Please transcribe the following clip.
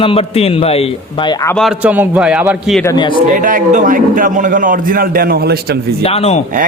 Number 3 ভাই, ভাই আবার চমক ভাই, আবার কি এটা নিয়ে আসলে? এটা একদম একটা মনে করেন অরিজিনাল ড্যানো হলস্টাইন ফ্রিজিয়ান। ডানো।